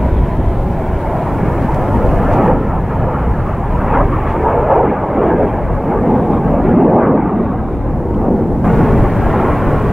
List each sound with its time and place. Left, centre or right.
2.0 s vehicle: centre
3.9 s vehicle: centre
8.6 s vehicle: centre